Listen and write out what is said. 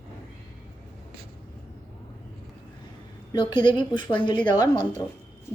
লক্ষ্মী দেবী পুষ্পাঞ্জলি দেওয়ার মন্ত্র।